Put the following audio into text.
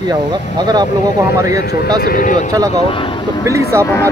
किया होगा। अगर आप लोगों को हमारा ये छोटा सा वीडियो अच्छा लगा हो तो प्लीज़ आप हमारे।